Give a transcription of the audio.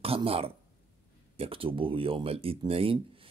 قمر يكتبه يوم الاثنين.